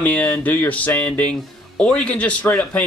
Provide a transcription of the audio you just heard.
In, do your sanding, or you can just straight up paint.